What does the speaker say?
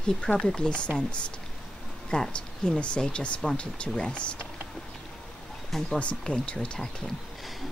He probably sensed that Hinase just wanted to rest and wasn't going to attack him.